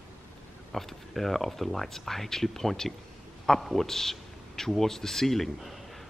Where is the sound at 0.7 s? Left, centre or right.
Centre.